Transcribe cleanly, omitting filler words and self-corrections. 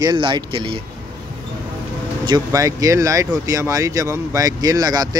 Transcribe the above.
Gear light के लिए। जो back gear light होती है हमारी, जब हम बैक गियर लगाते